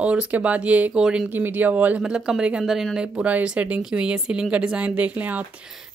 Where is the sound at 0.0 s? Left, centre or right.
Centre.